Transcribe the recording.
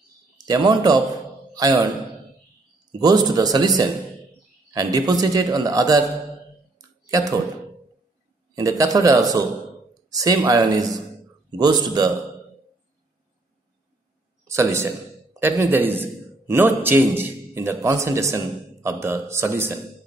The amount of ion goes to the solution and deposited on the other cathode. In the cathode also, same ion is goes to the solution. That means there is no change in the concentration of the solution.